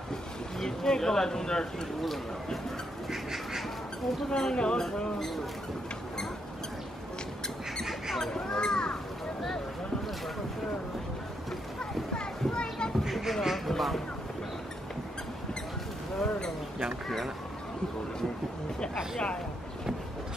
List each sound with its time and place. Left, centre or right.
0.1 s speech: centre
2.0 s speech: centre
3.1 s duck: centre
4.4 s speech: left
8.2 s speech: centre
11.8 s children playing: left
13.0 s a sound: centre
13.7 s speech: centre
16.2 s a sound: centre